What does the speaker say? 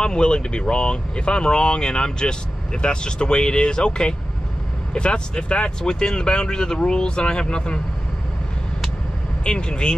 I'm willing to be wrong. If I'm wrong and if that's just the way it is, okay. If that's within the boundaries of the rules, then I have nothing inconvenient.